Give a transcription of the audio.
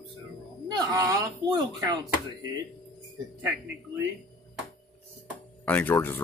So wrong. Nah, foil counts as a hit, technically. I think George is